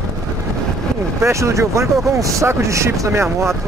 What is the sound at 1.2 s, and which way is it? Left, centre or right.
Speech, right.